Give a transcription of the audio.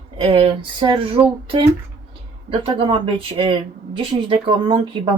Ser żółty. Do tego ma być 10 deko mąki.